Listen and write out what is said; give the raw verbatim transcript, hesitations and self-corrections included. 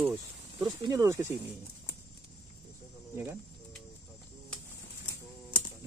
Terus ini lurus ke sini. Ya kan?